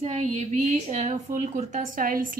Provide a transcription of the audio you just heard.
है। ये भी फुल कुर्ता स्टाइल।